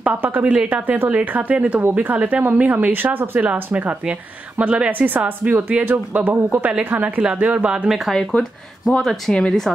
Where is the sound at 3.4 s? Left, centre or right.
Right.